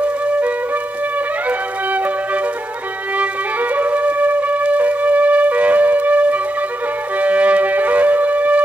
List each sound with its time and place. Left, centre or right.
3.7 s music: right
7.2 s wind instrument: right